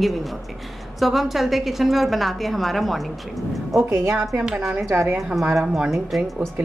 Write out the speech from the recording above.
भी नहीं होते। सो अब हम चलते हैं किचन में और बनाते हैं हमारा morning drink. Okay, यहाँ पे हम बनाने जा रहे हैं हमारा मॉर्निंग ड्रिंक। उसके